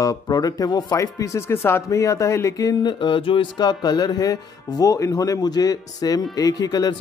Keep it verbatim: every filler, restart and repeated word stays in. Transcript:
Product है वो five pieces के साथ में ही आता है, लेकिन जो इसका कलर है वो इन्होंने मुझे सेम एक ही कलर।